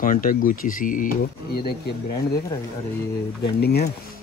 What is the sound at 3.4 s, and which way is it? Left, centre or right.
Speech, left.